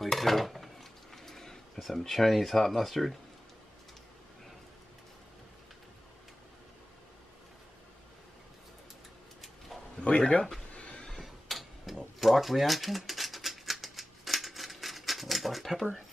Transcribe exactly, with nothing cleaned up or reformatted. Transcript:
Too. Some Chinese hot mustard. And there we Oh yeah. go. A little broccoli action. A little black pepper.